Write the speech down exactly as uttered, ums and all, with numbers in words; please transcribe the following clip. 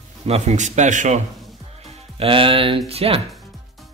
Nothing special. And yeah.